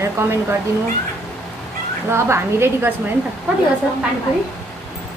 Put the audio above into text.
Comment गरिदिनु। ल अब हामी रेडी गर्छौँ है नि त। कति हो सर पानीपुरी?